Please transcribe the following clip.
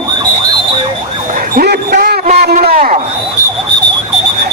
মিথ্যা মামলা।